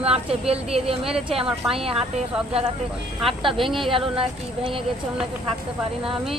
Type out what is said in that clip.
মারছে, বেল দিয়ে দিয়ে মেরেছে আমার পায়ে, হাতে, সব জায়গাতে। হাতটা ভেঙে গেল না কি ভেঙে গেছে, ওনাকে থাকতে পারি না আমি।